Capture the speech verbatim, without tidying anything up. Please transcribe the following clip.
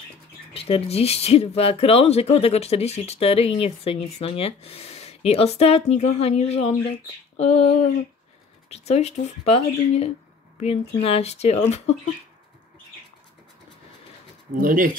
czterdzieści dwa, krąży koło tego czterdzieści cztery i nie chce nic, no nie? I ostatni, kochani, rządek. O, czy coś tu wpadnie? piętnaście, o. No niech.